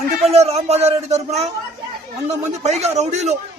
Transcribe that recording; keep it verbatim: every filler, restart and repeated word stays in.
అంటిపల్లి రాంబాజారెడ్డి తరఫున వంద మంది పైగా రౌడీలు.